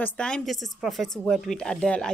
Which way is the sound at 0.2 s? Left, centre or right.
Centre.